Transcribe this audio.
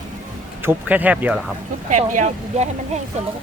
ชุบแค่แทบเดียวเหรอครับ ชุบแถบเดียว เดี๋ยวให้มันแห้งเสร็จแล้วก็